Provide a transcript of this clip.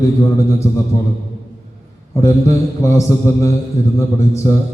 ഇരിക്കുവാനായിട്ട് ഞാൻ ചെന്നപ്പോൾ അവിടെ എന്റെ ക്ലാസ്സിൽ തന്നെ ഇരുന്ന് പഠിച്ച.